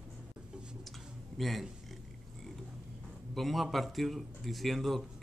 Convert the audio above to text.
Bien, vamos a partir diciendo